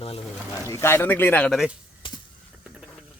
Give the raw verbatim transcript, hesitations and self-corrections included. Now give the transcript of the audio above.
ഈ കാര്യം ക്ലീൻ ആക്കട്ടെ.